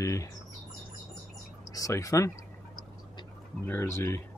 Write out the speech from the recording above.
The siphon. And there's the